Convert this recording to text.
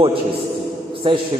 Почесті, все, що